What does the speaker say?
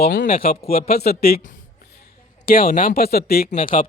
องนะครับ ขวดพลาสติก แก้วน้ำพลาสติกนะครับ